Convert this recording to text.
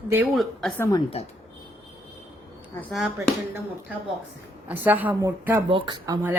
देऊळ असं म्हणतात. असा हा प्रचंड मोठा बॉक्स आहे. असा हा मोठा बॉक्स आम्हाला.